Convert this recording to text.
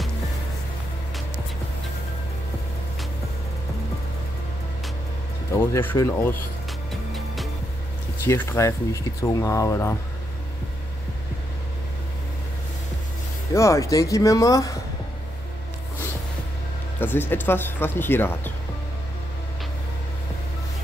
Sieht auch sehr schön aus. Die Zierstreifen, die ich gezogen habe da. Ja, ich denke mir mal, das ist etwas, was nicht jeder hat.